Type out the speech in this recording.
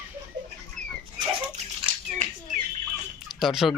দর্শক।